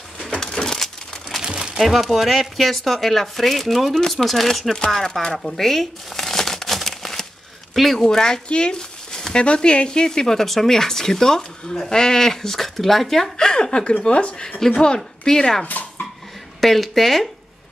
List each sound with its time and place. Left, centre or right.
0.6 s a sound: centre
1.4 s crumpling: right
1.8 s speech: centre
5.4 s crumpling: centre
7.7 s speech: centre
8.0 s speech: centre
8.5 s a sound: left
9.4 s speech: left; by 13.3 s centre
13.4 s a woman's voice: centre
16.6 s speech: centre